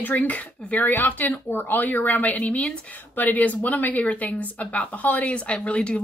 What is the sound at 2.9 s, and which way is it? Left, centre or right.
Speech, left.